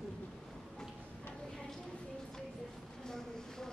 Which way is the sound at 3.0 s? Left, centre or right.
Centre.